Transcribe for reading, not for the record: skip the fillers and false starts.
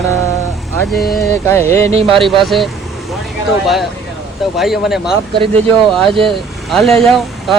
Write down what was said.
આજે કાંઈ હે નહીં મારી પાસે, તો ભાઈ મને માફ કરી દેજો. આજે હાલે જાઓ.